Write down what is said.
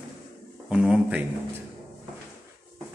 On one payment.